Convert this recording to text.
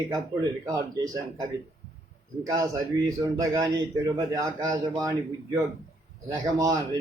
అప్పటికప్పుడు రికార్డు చేశాను కవిత. ఇంకా సర్వీసు ఉండగానే తిరుపతి ఆకాశవాణి ఉద్యోగి రెహమాన్.